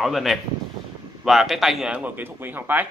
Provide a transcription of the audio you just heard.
Bên em. Và cái tay nghề của người kỹ thuật viên thao tác.